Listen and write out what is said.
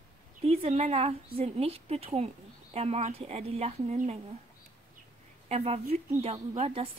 Diese Männer sind nicht betrunken, ermahnte er die lachende Menge. Er war wütend darüber, dass